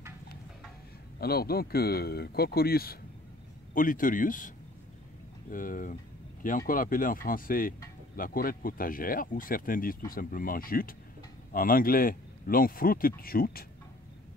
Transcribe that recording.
Alors donc, Corchorus olitorius, qui est encore appelé en français la corette potagère, ou certains disent tout simplement jute, en anglais long fruited jute.